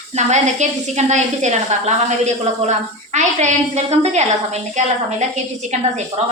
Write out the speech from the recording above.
நம்ம இந்த KFC chicken தான் எப்படி செய்யலாம்னு பார்க்கலாம். வாங்க வீடியோக்குள்ளே போகலாம். Hi friends, welcome to Kerala சமையல். கேரளா சமையலில் கேஎஃப்சி சிக்கன் தான் செய்ய போகிறோம்.